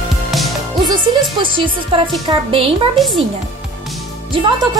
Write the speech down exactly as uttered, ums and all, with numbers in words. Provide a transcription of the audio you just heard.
Uso cílios postiços para ficar bem barbizinha. De volta ao